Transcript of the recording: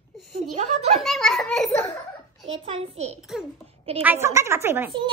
네가 하던 내 말하면서. 예찬 씨. 그리고 아니, 성까지 맞춰 이번에.